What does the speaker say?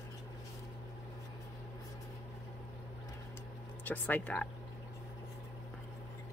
Just like that.